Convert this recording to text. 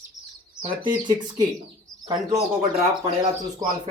ప్రతి చిక్స్కి కంట్లో ఒక్కొక్క డ్రాప్ పడేలా చూసుకోవాలి.